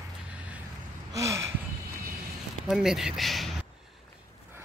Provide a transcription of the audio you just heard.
1 minute.